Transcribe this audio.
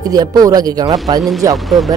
இது எப்போ உருவாக்கியிருக்காங்கன்னா 15 அக்டோபர்.